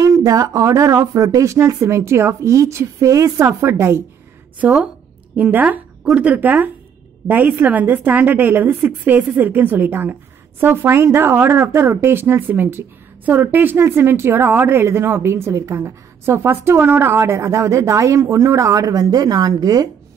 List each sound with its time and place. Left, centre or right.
0.0 s speech: right
4.6 s a woman's voice: centre; by 19.9 s right